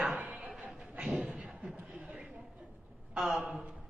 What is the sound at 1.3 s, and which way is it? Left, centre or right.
Beatboxing, right.